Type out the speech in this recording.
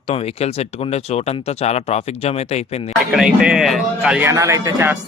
మొత్తం వెహికల్స్ ఎట్టుకుండే చోటంతా చాలా traffic jam అయితే అయిపోయింది. ఇక్కడైతే కళ్యాణాలు అయితే చేస్తారు.